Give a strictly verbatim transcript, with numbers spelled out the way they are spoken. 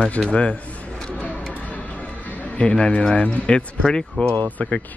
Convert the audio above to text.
How much is this? eight ninety-nine. It's pretty cool. It's like a